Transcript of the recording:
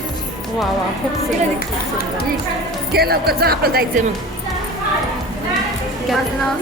वा वा, खूप सुंदर, खूप सुंदर. घे लवकर, चल, आपण जायचंय मग. माझं नाव.